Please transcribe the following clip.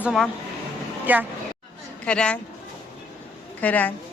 O zaman gel. Karen. Karen.